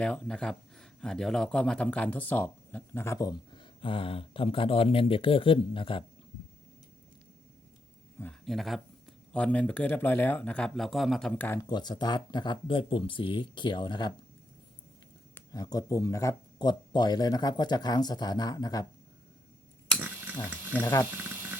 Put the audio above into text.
แล้วนะครับเดี๋ยวเราก็มาทำการทดสอบนะครับผม ทำการ on main breaker ขึ้นนะครับ นี่นะครับ on main breaker เรียบร้อยแล้วนะครับ เราก็มาทำการกด start นะครับด้วยปุ่มสีเขียวนะครับ กดปุ่มนะครับ กดปล่อยเลยนะครับ ก็จะค้างสถานะนะครับ นี่นะครับ